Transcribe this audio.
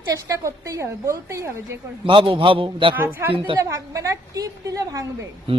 চেষ্টা করতেই হবে, বলতেই হবে যে করে। ভাবো ভাবো, দেখো, চিন্তা। আছাড় দিলে ভাঙবে না, টিপ দিলে ভাঙবে।